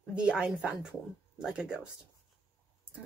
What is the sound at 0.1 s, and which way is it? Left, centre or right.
Speech, centre.